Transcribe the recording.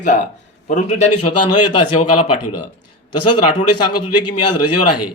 परंतु त्यांनी स्वतः न येता सेवकाला पाठवलं. तसंच राठोडे सांगत होते की मी आज रजेवर आहे.